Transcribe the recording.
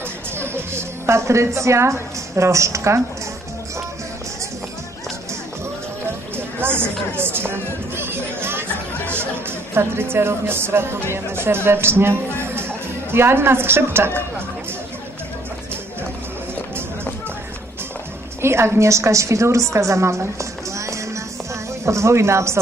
Patrycja Roszczka. Patrycja, również gratulujemy serdecznie. Joanna Skrzypczak. I Agnieszka Świdurska za moment. Podwójna absolwentka.